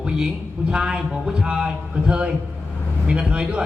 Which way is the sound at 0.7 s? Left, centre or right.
Centre.